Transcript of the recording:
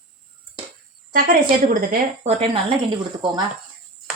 சர்க்கரையை சேர்த்து கொடுத்துட்டு ஒரு டைம் நல்லா கிண்டி கொடுத்துக்கோங்க.